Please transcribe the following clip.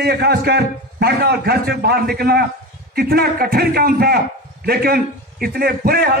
लिए खासकर पढ़ना और घर से बाहर निकलना कितना कठिन काम था, लेकिन इतने बुरे हालात।